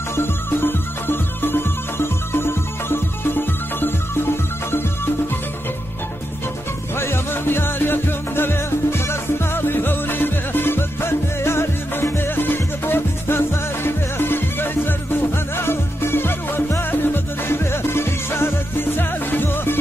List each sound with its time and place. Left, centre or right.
0.1 s music: left
7.0 s music: left